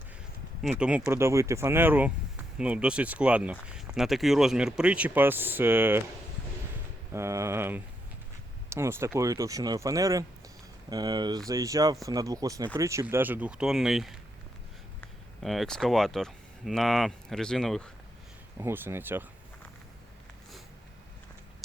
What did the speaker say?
Ну, тому продавити фанеру, ну, досить складно. На такий розмір причіпа ну, з такою товщиною фанери заїжджав на двохосний причіп навіть двохтонний екскаватор на резинових гусеницях.